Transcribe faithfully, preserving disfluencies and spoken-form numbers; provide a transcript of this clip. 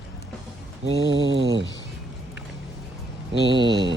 นี่ นี่